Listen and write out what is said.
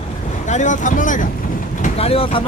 गाडीवाला थांबला नाही का? गाडीवाला थांबला.